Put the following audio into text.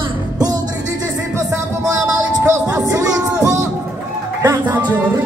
Buldrich, DJ Simple Sample, moja maličkosť a Sweet Spot.